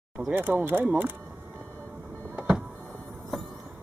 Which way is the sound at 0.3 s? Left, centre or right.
Right.